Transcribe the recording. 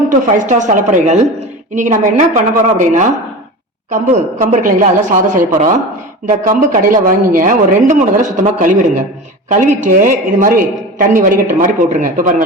To 5 star சலப்பறைகள். இன்றைக்கி நம்ம என்ன பண்ண போகிறோம் அப்படின்னா, கம்பு இருக்கு இல்லைங்களா, அதில் சாதம் செய்ய போகிறோம். இந்த கம்பு கடையில் வாங்கிங்க, ஒரு 2-3 தடவை சுத்தமாக கழுவிடுங்க. கழுவிட்டு இது மாதிரி தண்ணி வடிகட்டுற மாதிரி போட்டுருங்க. இப்போ பாருங்க,